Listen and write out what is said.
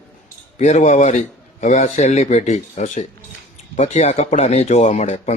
પહેરવાવાળી હવે આ છેલ્લી પેઢી હશે, પછી આ કપડાં નહીં જોવા મળે. પણ.